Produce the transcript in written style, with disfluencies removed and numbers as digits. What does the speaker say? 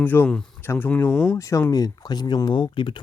장 종료 후 시황 및 관심 종목 리뷰.